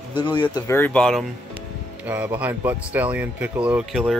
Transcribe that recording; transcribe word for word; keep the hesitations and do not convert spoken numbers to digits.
Literally at the very bottom, uh, behind Butt Stallion, Piccolo, Killer.